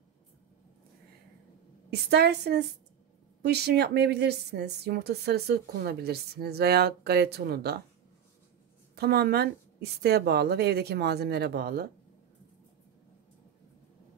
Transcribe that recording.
İsterseniz bu işlemi yapmayabilirsiniz. Yumurta sarısı kullanabilirsiniz veya galeta unu da. Tamamen isteğe bağlı ve evdeki malzemelere bağlı.